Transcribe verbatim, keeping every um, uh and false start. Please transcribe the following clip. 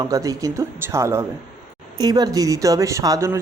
লঙ্কাতেই কিন্তু ঝাল হবে। এইবার দিয়ে দিতে হবে স্বাদ অনুযায়ী।